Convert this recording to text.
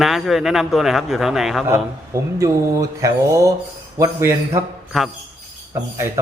นะช่วยแนะนำตัวหน่อยครับอยู่แถวไหนครับผม ผมอยู่แถว วัดเวียนครับ ครับ ตำ